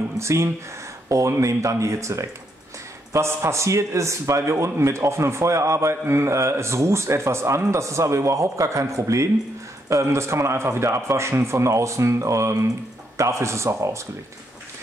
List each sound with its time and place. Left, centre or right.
0.2 s a man's voice: right
1.0 s a man's voice: right